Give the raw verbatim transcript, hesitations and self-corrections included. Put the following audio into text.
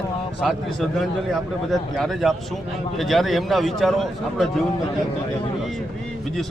સાચી શ્રદ્ધાંજલિ આપણે બધા ત્યારે જ આપશું કે જ્યારે એમના વિચારો આપણા જીવનમાં ક્યાંક ને ક્યાંક ઉતારશું. બીજી.